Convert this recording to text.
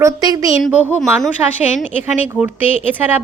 প্রত্যেক দিন বহু মানুষ আসেন এখানে ঘুরতে। এছাড়া।